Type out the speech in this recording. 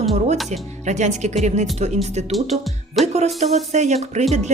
Році радянське керівництво інституту використало це як привід для